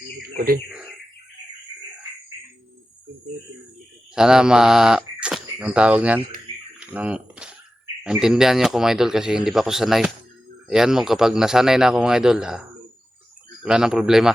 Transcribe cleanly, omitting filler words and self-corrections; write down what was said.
Ko din. Sana anong tawag niyan? Nang maintindihan niyo ako, mga idol, kasi hindi pa ako sanay. Ayan mo, kapag nasanay na ako, mga idol, ha, wala nang problema.